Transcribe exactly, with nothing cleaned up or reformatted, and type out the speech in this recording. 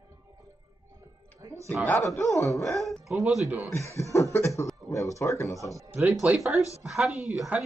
What's he not doing, man? What was he doing? Man was twerking or something. Did they play first? How do you how do